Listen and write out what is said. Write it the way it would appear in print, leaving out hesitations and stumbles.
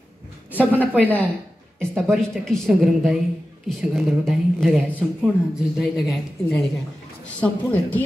सबभन्दा पहिला यस्ता वरिष्ठ कृष्ण गुरुङ दाई, कृष्ण गन्धर्व दाई लगायत सम्पूर्ण जुज दाई लगायत इन्द्राणीका सम्पूर्ण टिम।